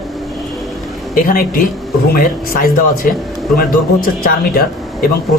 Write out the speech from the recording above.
এখানে একটি রুমের সাইজ দেওয়া আছে। রুমের দৈর্ঘ্য হচ্ছে 4 মিটার এবং